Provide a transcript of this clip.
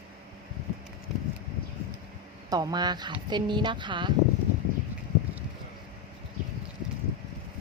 ต่อมาค่ะเส้นนี้นะคะ